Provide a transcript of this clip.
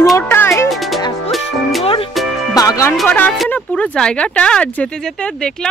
পুরোটাই এত সুন্দর বাগান করা আছে না পুরো জায়গাটা। আর যেতে যেতে দেখলাম।